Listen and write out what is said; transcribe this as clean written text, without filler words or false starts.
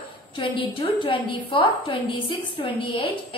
22, 24, 26, 28,